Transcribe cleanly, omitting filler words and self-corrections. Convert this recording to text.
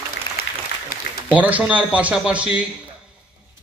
পড়াশোনার পাশাপাশি।